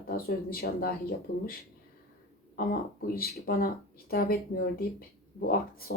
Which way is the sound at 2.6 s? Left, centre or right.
Left.